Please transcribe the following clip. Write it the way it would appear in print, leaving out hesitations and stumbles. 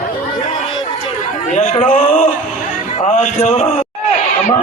ఎక్కడో ఆ చివర అమ్మా.